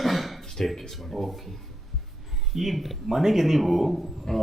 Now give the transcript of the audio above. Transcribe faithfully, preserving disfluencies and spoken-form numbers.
Stair case ಮಾಡಿ. Okay, ಈ ಮನೆಗೆ ನೀವು.